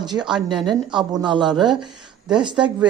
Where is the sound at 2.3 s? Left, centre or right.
Centre.